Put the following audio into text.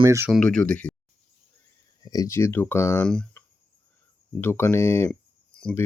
সৌন্দর্য দেখে। এই যে দোকান, দোকানে।